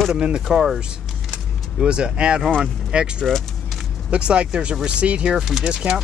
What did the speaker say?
Put them in the cars. It was an add-on extra. Looks like there's a receipt here from Discount.